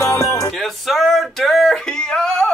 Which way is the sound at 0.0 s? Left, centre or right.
Left.